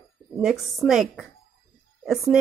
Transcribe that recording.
Next, snake.